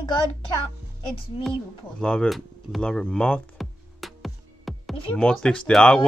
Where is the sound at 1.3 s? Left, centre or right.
Centre.